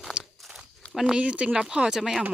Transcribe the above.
วันนี้จริงๆแล้วพ่อจะไม่เอา